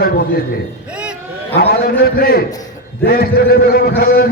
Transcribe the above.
বসিয়েছে। আমাদের নেত্রী দেশ বেগম খালেদা।